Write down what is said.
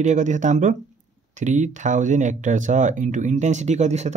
Area कति छ त हाम्रो? 3000 हेक्टर छ। इन्टु इन्टेन्सिटी कति छ त?